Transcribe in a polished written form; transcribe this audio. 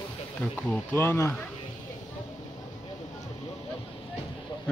Такого плана.